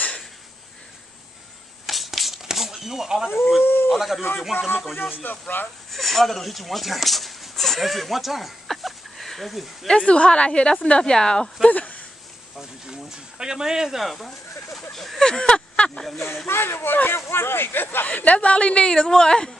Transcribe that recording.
You know what? All I got to do is get one good look on you. All I got to do is hit you one time. That's it. One time. That's it. It's too hot out here. That's enough, you all. I'll hit you one time. I got my hands down, bro. That's all he needs is one.